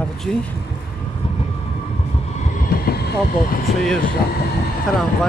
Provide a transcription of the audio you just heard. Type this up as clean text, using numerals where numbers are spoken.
Bardziej. Obok przejeżdża tramwaj.